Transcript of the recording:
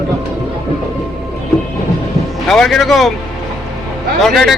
খাবার কিরকম? তরকারিটা?